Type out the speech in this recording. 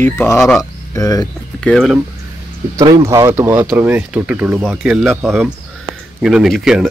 ഈ പാറ കേവലം ഇത്രയും ഭാഗത്ത് മാത്രമേ തൊട്ടിട്ടുള്ളൂ, ബാക്കി എല്ലാ ഭാഗം ഇങ്ങനെ നിൽക്കുകയാണ്.